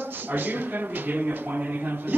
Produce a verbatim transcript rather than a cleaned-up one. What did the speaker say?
Are you gonna be giving a point anytime soon?